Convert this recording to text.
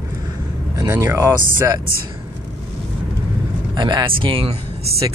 And then you're all set. I'm asking 6.